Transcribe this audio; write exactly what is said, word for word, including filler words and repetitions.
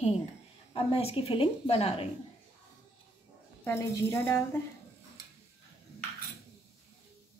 हींग। अब मैं इसकी फिलिंग बना रही हूँ। पहले जीरा डाल दें।